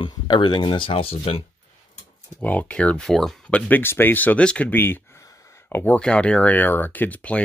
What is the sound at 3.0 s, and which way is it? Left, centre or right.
Speech, centre.